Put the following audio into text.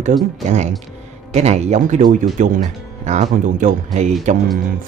Cứng chẳng hạn. Cái này giống cái đuôi chuồn chuồn nè, đó, con chuồn chuồn thì trong.